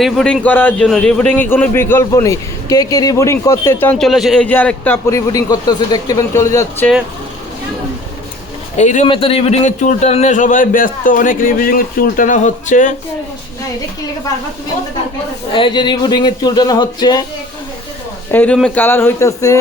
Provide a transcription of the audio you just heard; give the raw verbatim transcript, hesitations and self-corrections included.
Rebooting করার জন্য রিবুটিংয়ের কোনো বিকল্প নেই। কে কে রিবুটিং করতে চান চলে এসে। এই যে আরেকটা আপু রিবুটিং করতেছে, দেখতে পান চলে যাচ্ছে। এই রুমে তো রিবুটিংয়ের চুল টানা নিয়ে সবাই ব্যস্ত, অনেক রিবুটিংয়ের চুল টানা হচ্ছে। এই যে রিবুটিংয়ের চুল টানা হচ্ছে, এই রুমে কালার হইতেছে।